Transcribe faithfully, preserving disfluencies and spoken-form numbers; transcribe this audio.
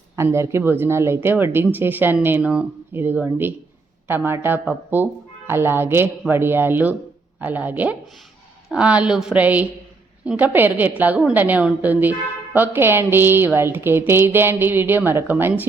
అందరికీ భోజనాలు అయితే వడ్డించేశాను నేను. ఇదిగోండి టమాటా పప్పు, అలాగే వడియాలు, అలాగే ఆలు ఫ్రై, ఇంకా పెరుగు ఎట్లాగో ఉండనే ఉంటుంది. ఓకే అండి, ఇవాళకైతే ఇదే అండి వీడియో. మరొక మంచి.